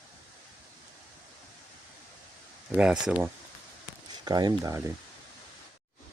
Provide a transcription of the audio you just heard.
Весело. Шукаємо далі.